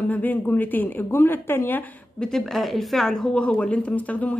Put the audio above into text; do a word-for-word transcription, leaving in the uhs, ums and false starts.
ما بين جملتين، الجملة التانية بتبقى الفعل هو هو اللي انت مستخدمة.